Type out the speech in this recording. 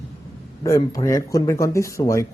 The Empress คุณเป็นคนที่สวย